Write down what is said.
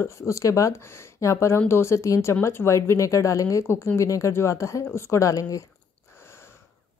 उसके बाद यहाँ पर हम 2 से 3 चम्मच वाइट विनेगर डालेंगे, कुकिंग विनेगर जो आता है उसको डालेंगे।